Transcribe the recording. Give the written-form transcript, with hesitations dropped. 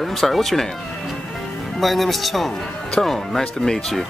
I'm sorry, what's your name? My name is Chong. Tone, nice to meet you.